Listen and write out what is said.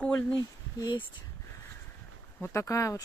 Школьный есть. Вот такая вот.